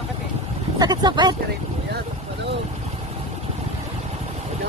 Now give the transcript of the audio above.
Sakit sa pet.